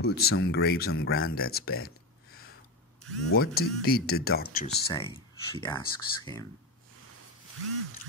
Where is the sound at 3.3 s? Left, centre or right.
Left.